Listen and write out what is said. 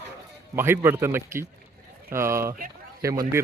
माहीत पडतं नक्की हे मंदिर.